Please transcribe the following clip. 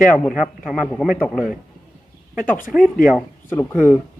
ก้วหมดครับทางบ้านผมก็ไม่ตกเลย ไม่ตกสักนิดเดียว สรุปคือ